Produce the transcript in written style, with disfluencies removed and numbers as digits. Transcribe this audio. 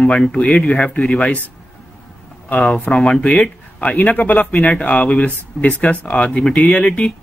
1 to 8. You have to revise from 1 to 8. In a couple of minutes, we will discuss the materiality.